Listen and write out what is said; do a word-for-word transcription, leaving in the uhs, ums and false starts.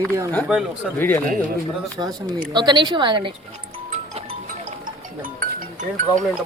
ఒక నిమిషం ఆగండి. ఏంటి ప్రాబ్లం?